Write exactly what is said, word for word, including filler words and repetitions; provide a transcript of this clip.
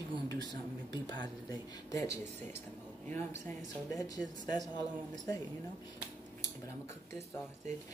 You're gonna do something and be positive today. That just sets the mood. You know what I'm saying? So that just, that's all I want to say, you know? But I'm gonna cook this sausage.